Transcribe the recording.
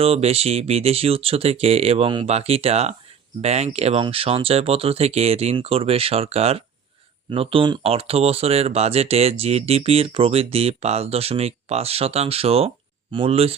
বেশি বিদেশি উৎস থেকে এবং বাকিটা ব্যাংক এবং সঞ্চয়পত্র থেকে ঋণ করবে সরকার। নতুন অর্থবছরের বাজেটে জিডিপির প্রবৃদ্ধি 5.5%। মূল্যস্ফীতি।